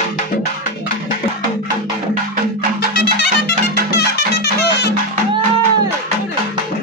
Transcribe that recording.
(no speech)